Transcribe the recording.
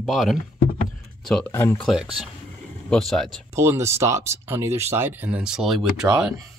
Bottom so it unclicks both sides. Pull in the stops on either side and then slowly withdraw it.